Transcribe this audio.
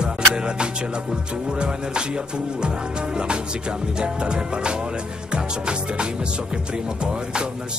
Le radici e la cultura è energia pura. La musica mi detta le parole, caccio queste rime, so che prima o poi ritorna il